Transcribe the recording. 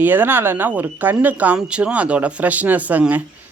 எதனாலனா ஒரு கண்ணு காமிச்சிரும் அதோட ஃப்ரெஷ்னஸ்ஸுங்க.